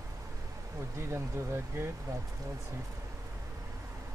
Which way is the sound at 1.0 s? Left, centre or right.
Right.